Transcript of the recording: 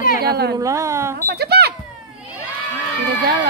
Astagfirullah. Apa cepat? Tidak jalan.